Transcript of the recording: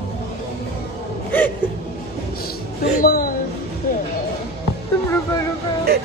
तुम रुको रुको।